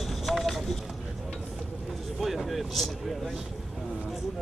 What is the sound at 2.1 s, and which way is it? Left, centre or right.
Speech, centre.